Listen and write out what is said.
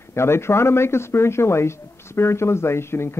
Now, they try to make a spiritualization in